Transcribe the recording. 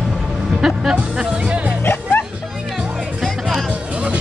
That was really good. Good job.